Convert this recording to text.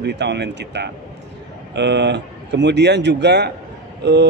Berita online kita. Kemudian juga.